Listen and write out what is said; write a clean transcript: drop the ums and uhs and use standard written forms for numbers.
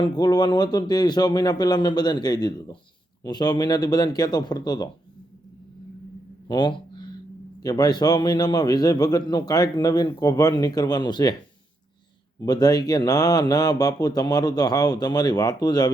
ખોલવાનું હતું ને તે 6 મહિના પહેલાં મેં બધાને કહી દીધું હતું. હું 6 મહિનાથી બધાને કહેતો ફરતો હતો હું કે ભાઈ, 6 મહિનામાં વિજય ભગતનું કાંઈક નવીન કૌભાંડ નીકળવાનું છે. બધા કે ના ના બાપુ, તમારું તો હાવ તમારી વાતું જ આવી.